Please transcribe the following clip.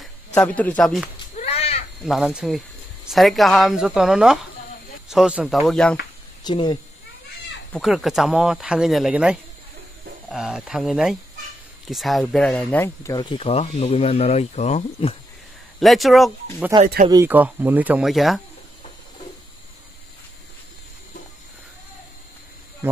Chabi turi chabi. Nanan chwngwi. Sari kaham jotono no. So chwng tabuk yang chini pukhir kwchamo thangwi nai laiginai. Thangwi nai. Kisa berai lainai. Oro kiko nugwi man norok iko. Lechurok bwthai thaiwi iko mwnwi tongmaikha.